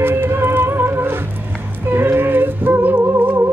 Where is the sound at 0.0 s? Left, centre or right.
Right.